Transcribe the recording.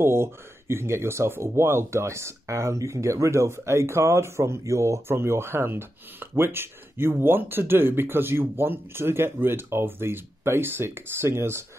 Or you can get yourself a wild dice and you can get rid of a card from your hand, which you want to do because you want to get rid of these basic singers.